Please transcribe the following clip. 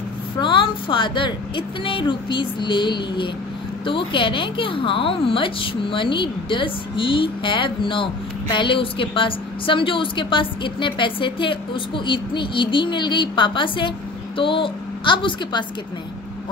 From father इतने rupees ले लिए। तो वो कह रहे हैं कि how much money does he have now. पहले उसके पास, समझो उसके पास इतने पैसे थे, उसको इतनी ईदी मिल गई पापा से, तो अब उसके पास कितने हैं?